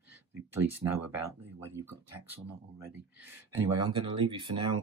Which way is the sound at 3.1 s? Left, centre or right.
Centre.